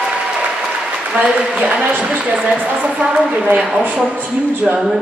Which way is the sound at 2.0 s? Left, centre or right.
Right.